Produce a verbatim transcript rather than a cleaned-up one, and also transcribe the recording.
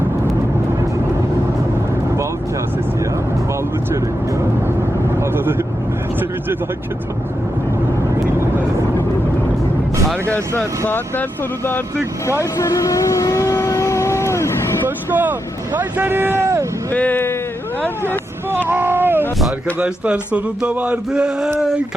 Bal kasesi ya. Ballı çörek ya. Anladı. Sevince daha kötü. Arkadaşlar saatler sonunda artık Kayseri'deyiz. Toşko, Kayseri! Ve Erciyes Spor! Arkadaşlar sonunda vardık.